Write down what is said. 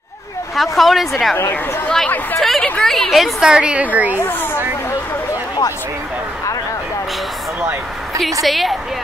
How cold is it out here? Like 2 degrees. It's 30 degrees. Watch. I don't know what that is. I'm like, Can you see it? Yeah.